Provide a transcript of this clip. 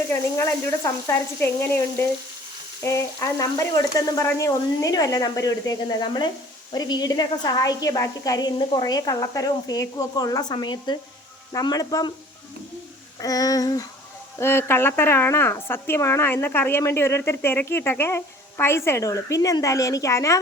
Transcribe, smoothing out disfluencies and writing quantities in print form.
നിങ്ങൾ എന്റെ കൂടെ സംസാരിച്ചിട്ട് എങ്ങനെയുണ്ട്? ആ നമ്പർ കൊടുത്തെന്നും പറഞ്ഞ് ഒന്നിനുമല്ല നമ്പർ കൊടുത്തേക്കുന്നത്. നമ്മൾ ഒരു വീടിനൊക്കെ സഹായിക്കുക, ബാക്കി കാര്യം. ഇന്ന് കുറേ കള്ളത്തരവും ഫേക്കും ഒക്കെ ഉള്ള സമയത്ത് നമ്മളിപ്പം കള്ളത്തരമാണോ സത്യമാണോ എന്നൊക്കെ അറിയാൻ വേണ്ടി ഓരോരുത്തർ തിരക്കിയിട്ടൊക്കെ പൈസ ഇടുള്ളൂ. പിന്നെ എന്തായാലും എനിക്ക്.